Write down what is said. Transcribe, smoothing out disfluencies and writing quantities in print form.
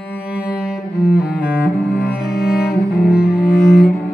(no speech)